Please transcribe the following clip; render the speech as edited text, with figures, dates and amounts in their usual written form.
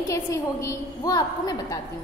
कैसे होगी वो आपको मैं बताती हूँ।